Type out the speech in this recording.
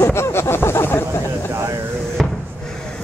I'm gonna die early.